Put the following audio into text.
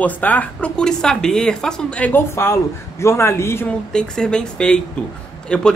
Postar, procure saber, faça um, é igual eu falo, jornalismo tem que ser bem feito. Eu poderia